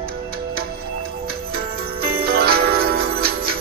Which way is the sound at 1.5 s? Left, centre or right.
Right.